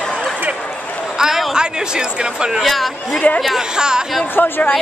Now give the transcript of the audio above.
I knew she was going to put it away. Yeah. You did? Yeah. You didn't close your eyes?